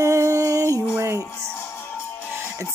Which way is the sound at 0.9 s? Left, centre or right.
Right.